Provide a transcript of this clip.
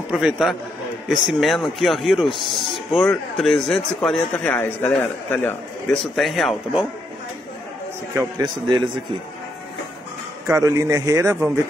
Aproveitar esse Man aqui, ó, Heroes, por R$ 340, galera. Tá ali, ó. O preço tá em real, tá bom? Esse aqui é o preço deles aqui. Carolina Herrera, vamos ver.